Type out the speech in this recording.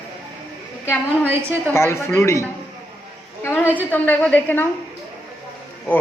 কেমন হয়েছে তোমরা একবার দেখে নাও। কেমন হয়েছে তোমরা একবার দেখে নাও। ও।